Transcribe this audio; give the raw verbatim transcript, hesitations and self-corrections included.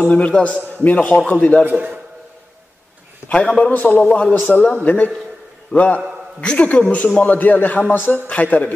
ibn Mirdas, meni xor qildinglar dedi. Payg'ambarimiz sollallohu alayhi vasallam demak va juda ko'p musulmonlar deyarli hammasi qaytarib.